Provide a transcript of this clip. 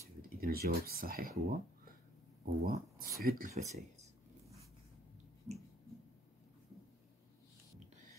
إذا الجواب الصحيح هو 9 الفتيات.